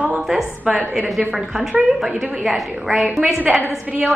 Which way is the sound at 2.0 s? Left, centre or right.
Centre.